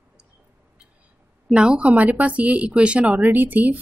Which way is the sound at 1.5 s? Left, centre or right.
Centre.